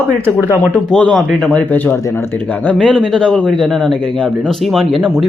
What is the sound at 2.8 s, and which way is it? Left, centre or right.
A man's voice, centre.